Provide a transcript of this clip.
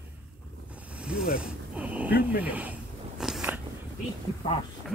Minulle 10. Pihtipaska.